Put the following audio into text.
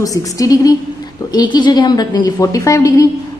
60 degree, तो ए की जगह हम रख देंगे 45 डिग्री।